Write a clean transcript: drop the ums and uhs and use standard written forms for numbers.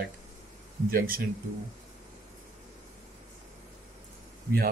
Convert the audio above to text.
Junction 2। यहाँ।